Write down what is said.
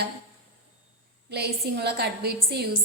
Glazing ഉള്ള cut beads use.